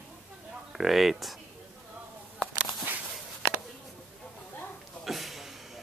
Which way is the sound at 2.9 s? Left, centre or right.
Right.